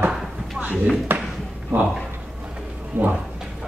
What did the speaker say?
前、后、外。